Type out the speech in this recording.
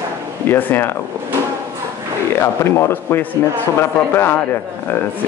E assim, aprimora os conhecimentos sobre a própria área.